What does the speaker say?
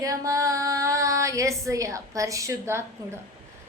యేసయ్య పరిశుద్ధాత్ముడు.